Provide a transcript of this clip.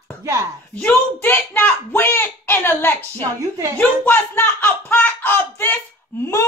Yes. You did not win an election. No, you didn't. You was not a part of this movement.